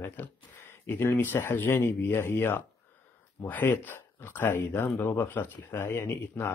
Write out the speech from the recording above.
إذن المساحة الجانبية هي محيط القاعدة مضروبة في الارتفاع، يعني.